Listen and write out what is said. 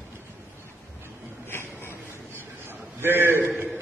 The